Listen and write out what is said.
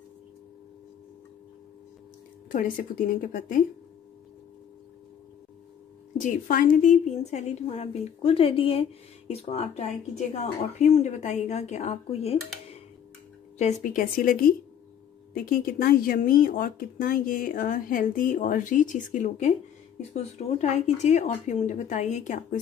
थोड़े से पुदीने के पत्ते। जी finally been salad हमारा बिल्कुल रेडी है। इसको आप ट्राई कीजिएगा और फिर मुझे बताइएगा कि आपको ये रेसिपी कैसी लगी। देखिए कितना यम्मी और कितना ये हेल्दी और रिच इसकी लुक है। इसको ज़रूर ट्राई कीजिए और फिर मुझे बताइए कि आपको।